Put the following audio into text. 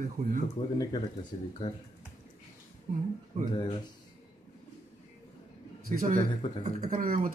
De junio, ¿no? Porque voy a tener que reclasificar. ¿Por qué? Punta de gas. Sí, solo Ejecuta, ejecuta. Acá no.